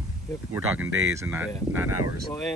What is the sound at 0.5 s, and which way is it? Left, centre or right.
Speech, centre.